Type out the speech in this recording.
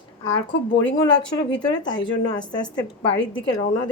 আর খুব বোরিংও লাগছিলো ভিতরে, তাই জন্য আস্তে আস্তে বাড়ির দিকে রওনা।